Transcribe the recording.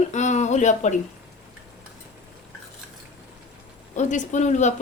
ഉലുവപ്പൊടി, ഒരു ടീസ്പൂൺ.